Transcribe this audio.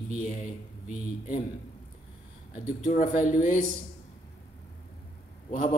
VAVM. الدكتور رافائيل لويس وهب.